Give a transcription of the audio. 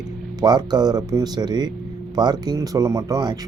Park ஆகிறப்பையும் சரி, பார்க்கிங்னு சொல்ல மாட்டோம்.